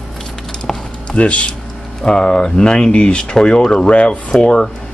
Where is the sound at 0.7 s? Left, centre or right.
Centre.